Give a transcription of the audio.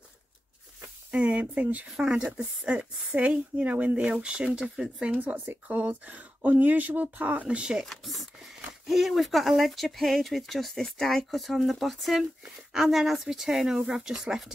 Things you find at sea, you know, in the ocean, different things. What's it called? Unusual partnerships. Here we've got a ledger page with just this die cut on the bottom, and then as we turn over, I've just left